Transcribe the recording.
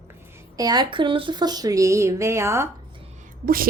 Eğer kırmızı fasulyeyi veya bu